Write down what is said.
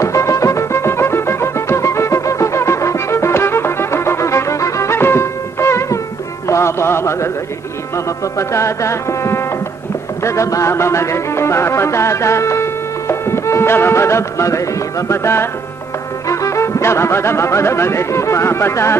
మా మగ మమ ప the the మామ మగరి మా ప the the మ పద మగరి ప the the మ పద మ పద మగరి మా ప.